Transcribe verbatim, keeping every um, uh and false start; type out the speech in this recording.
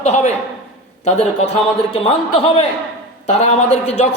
হবে, তাদের কথা আমাদেরকে মানতে হবে। তারা আমাদেরকে যখন